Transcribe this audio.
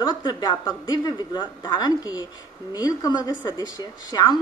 सर्वत्र व्यापक दिव्य विग्रह धारण किए नीलकमल के सदृश श्याम।